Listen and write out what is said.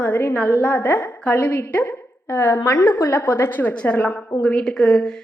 மாதிரி நல்லா அதை கழுவிட்டு மண்ணுக்குள்ளே புதைச்சி வச்சிடலாம். உங்கள் வீட்டுக்கு.